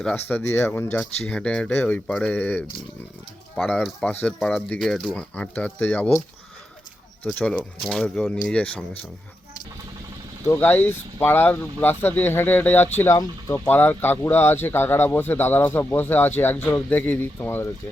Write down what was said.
রাস্তা দিয়ে এখন যাচ্ছি হেঁটে হেঁটে, ওই পাড়ে পাড়ার পাশের পাড়ার দিকে একটু হাঁটতে হাঁটতে যাব। তো চলো তোমাদেরকেও নিয়ে যাই সঙ্গে সঙ্গে। তো গাইস, পাড়ার রাস্তা দিয়ে হেঁটে হেঁটে যাচ্ছিলাম, তো পাড়ার কাকুরা আছে, কাকারা বসে, দাদারা সব বসে আছে। এক ঝলক দেখিয়ে দিই তোমাদেরকে।